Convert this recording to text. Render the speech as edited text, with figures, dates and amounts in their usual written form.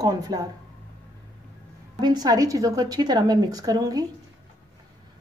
Cornflour. अब इन सारी चीज़ों को अच्छी तरह मैं मिक्स करूँगी।